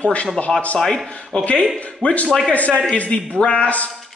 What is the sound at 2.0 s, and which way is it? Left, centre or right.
Speech, left.